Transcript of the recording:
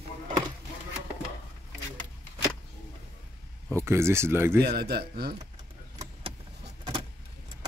Okay, this is like this. Yeah, like that. Huh?